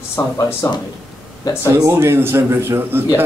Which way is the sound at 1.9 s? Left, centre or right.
Right.